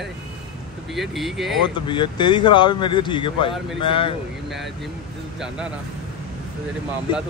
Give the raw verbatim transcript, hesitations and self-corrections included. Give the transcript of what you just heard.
तबीयत ठीक है? वो तबीयत तेरी खराब है, मेरी तो ठीक है भाई। यार, मेरी मैं सही हो गई। मैं जिम जाना ना तो जेह्ड़े मामला।